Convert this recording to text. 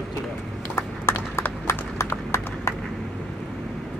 (no speech)